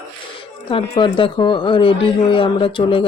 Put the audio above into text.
তারপর দেখো রেডি হয়ে আমরা চলে।